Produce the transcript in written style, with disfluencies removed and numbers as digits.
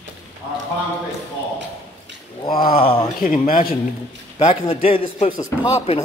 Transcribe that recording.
Our banquet hall. Wow, I can't imagine. Back in the day, this place was popping,